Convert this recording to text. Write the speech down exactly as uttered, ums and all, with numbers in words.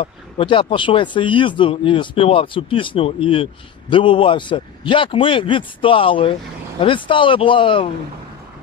От я по Швеції їздив і співав цю пісню і дивувався, як ми відстали. А відстали була.